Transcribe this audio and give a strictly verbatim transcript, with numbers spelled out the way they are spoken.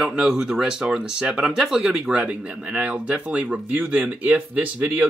Don't know who the rest are in the set, but I'm definitely going to be grabbing them, and I'll definitely review them if this video